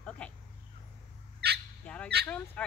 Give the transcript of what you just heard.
Okay. Got all your crumbs? All right.